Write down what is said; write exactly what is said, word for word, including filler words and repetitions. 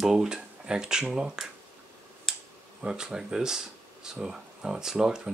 Bolt action lock. Works like this. So now it's locked. When